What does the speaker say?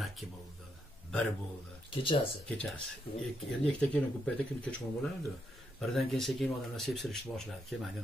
12 bo'ldi, 1 bo'ldi. Kechasi. Kechasi. Endi ikkita kino ko'p paytda kun kechqurun bo'lardi. Birdan keyin sekin odamlar sepsirishni boshladi. Kelmaydi.